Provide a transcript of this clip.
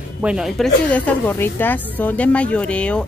Bueno, el precio de estas gorritas son de mayoreo.